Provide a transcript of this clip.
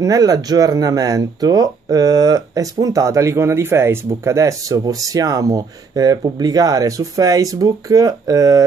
Nell'aggiornamento è spuntata l'icona di Facebook. Adesso possiamo pubblicare su Facebook.